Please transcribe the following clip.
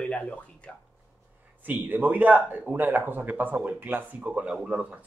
De la lógica. Sí, de movida, una de las cosas que pasa, o el clásico con la burla a los